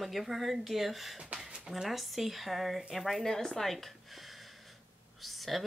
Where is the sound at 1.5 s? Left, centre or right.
Right.